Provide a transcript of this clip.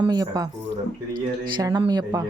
ஐயப்பா. கற்பூர பிரியரே. சரணம் ஐயப்பா.